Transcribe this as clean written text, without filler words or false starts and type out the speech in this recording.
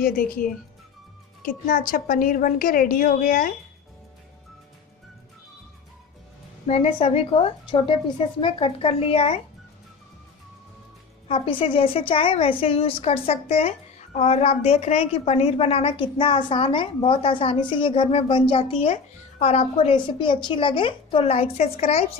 ये देखिए कितना अच्छा पनीर बन के रेडी हो गया है। मैंने सभी को छोटे पीसेस में कट कर लिया है। आप इसे जैसे चाहें वैसे यूज़ कर सकते हैं। और आप देख रहे हैं कि पनीर बनाना कितना आसान है, बहुत आसानी से ये घर में बन जाती है। और आपको रेसिपी अच्छी लगे तो लाइक, सब्सक्राइब।